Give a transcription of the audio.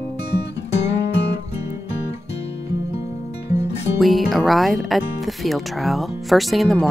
We arrive at the field trial first thing in the morning.